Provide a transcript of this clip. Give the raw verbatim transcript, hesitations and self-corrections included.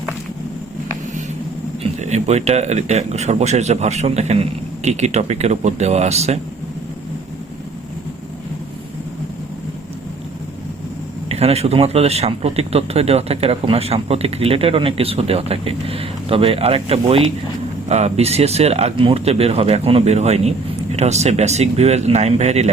এই বইটা সর্বশেষ যে ভার্সন, দেখেন কি কি টপিকের উপর দেওয়া আছে। এখানে শুধুমাত্র যে সাম্প্রতিক তথ্যই দেওয়া থাকে এরকম না, সাম্প্রতিক রিলেটেড অনেক কিছু দেওয়া থাকে। তবে আরেকটা বই বিসিএস এর আগ মুহূর্তে বের হবে, এখনও বের হয়নি, এটা হচ্ছে বেসিক ভিউয়ের নাইম ভাইয়েরই।